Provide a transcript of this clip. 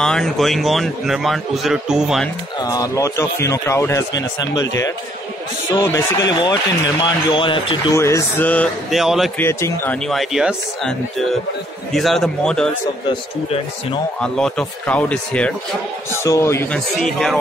Going on Nirmaan 2021, a lot of crowd has been assembled here. So basically what in Nirmaan we all have to do is they all are creating new ideas, and these are the models of the students. A lot of crowd is here. So you can see here.